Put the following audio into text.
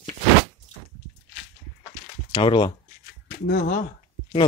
Ábrela. No. No.